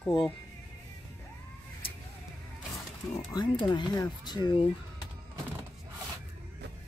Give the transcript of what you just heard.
Cool. Well, I'm going to have to.